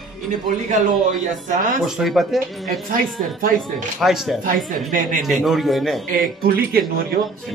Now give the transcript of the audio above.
Είναι πολύ καλό για σας. Πώς το είπατε; Pfizer, Pfizer. Pfizer. Pfizer, ναι. Καινούριο είναι. Πολύ καινούριο.